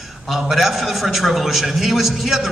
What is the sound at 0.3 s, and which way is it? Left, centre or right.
A man's voice, centre.